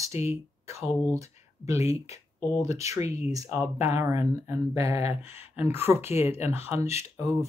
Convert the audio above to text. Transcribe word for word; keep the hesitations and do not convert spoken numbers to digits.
Cold, bleak. All the trees are barren and bare and crooked and hunched over.